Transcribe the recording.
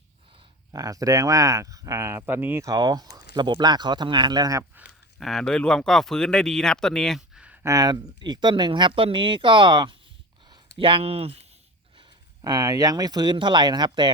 แสดงว่า ตอนนี้เขาระบบรากเขาทำงานแล้วนะครับ โดยรวมก็ฟื้นได้ดีนะครับต้นนี้ อีกต้นหนึ่งครับ ต้นนี้ก็ ยังไม่ฟื้นเท่าไหร่นะครับ แต่